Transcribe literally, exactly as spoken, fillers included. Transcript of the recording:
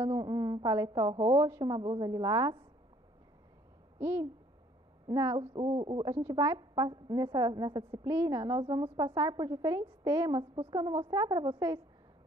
Um paletó roxo, uma blusa lilás. E na, o, o, a gente vai, nessa, nessa disciplina, nós vamos passar por diferentes temas, buscando mostrar para vocês.